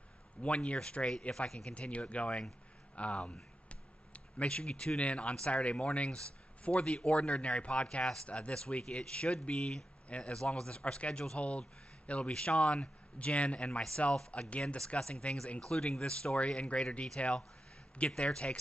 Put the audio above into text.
1 year straight if I can continue it going. Make sure you tune in on Saturday mornings for the Ordinerdinary podcast. This week it should be, as long as our schedules hold, it'll be Sean, Jen, and myself again discussing things, including this story in greater detail. Get their takes.